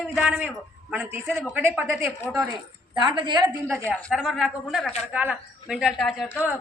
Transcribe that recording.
విధానమే మనం తీసేది, ఒకటే పద్ధతి ఫోటోనే. దాంట్లో చేయాలి, దీంట్లో చేయాలి. సర్వర్ రాకోకుండా రకరకాల మెంటల్ టార్చర్తో.